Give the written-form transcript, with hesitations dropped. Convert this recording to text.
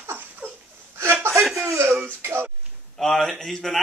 I knew that was coming. He's been.